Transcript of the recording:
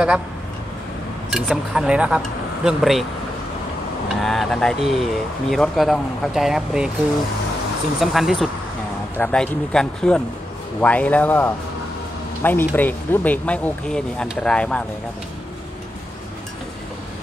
ครับ สิ่งสำคัญเลยนะครับ เรื่องเบรก ท่านใดที่มีรถก็ต้องเข้าใจนะครับเบรกคือสิ่งสำคัญที่สุด ตราบใดที่มีการเคลื่อนไหวแล้วก็ ไม่มีเบรกหรือเบรกไม่โอเคนี่อันตรายมากเลยครับผม